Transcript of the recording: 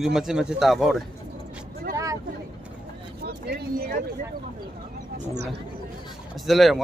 ꯃꯆꯦꯠ ꯃꯆꯦꯠ ꯇꯥꯕ ꯍꯧꯔꯦ꯫ ꯑꯁꯤꯗ ꯂꯩꯔꯝꯃꯣ꯫